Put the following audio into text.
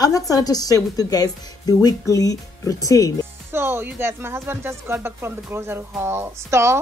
I'm excited to share with you guys the weekly routine. So you guys, my husband just got back from the grocery haul store.